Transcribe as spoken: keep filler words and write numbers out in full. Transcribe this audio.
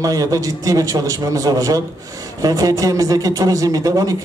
Almanya'da ciddi bir çalışmamız olacak. Ve Fethiye'mizdeki turizmi de on iki